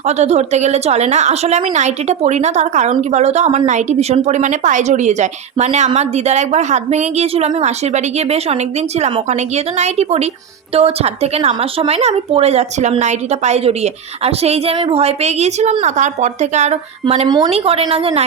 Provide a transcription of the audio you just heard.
অত ধরতে গেলে চলে না। আসলে আমি নাইটিটা পরি না, তার কারণ কি বলো তো, আমার নাইটি ভীষণ পরিমাণে পায়ে জড়িয়ে যায়। মানে আমার দিদার একবার হাত ভেঙে গিয়েছিলো, আমি মাসির বাড়ি গিয়ে বেশ অনেক দিন ছিলাম, ওখানে গিয়ে তো নাইটি পরি। তো ছাদ থেকে নামার সময় না আমি পড়ে যাচ্ছিলাম নাইটিটা পায়ে জড়িয়ে, আর সেই যে আমি ভয় পেয়ে গিয়েছিলাম না, তারপর থেকে আর মানে মনই করে না যে।